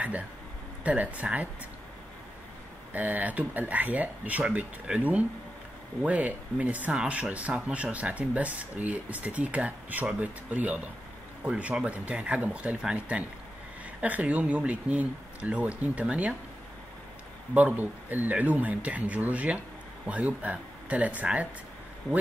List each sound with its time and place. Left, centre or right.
0.8 s speech: right
2.9 s speech: right
4.9 s speech: centre
14.0 s speech: right
17.6 s speech: right